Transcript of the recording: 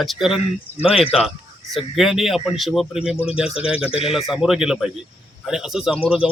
राजकारण न येता सगळ्यांनी आपण शिवप्रेमी म्हणून या सगळ्या घटनेला सामोरं गेलं पाहिजे आणि असं सामोरं जाऊन.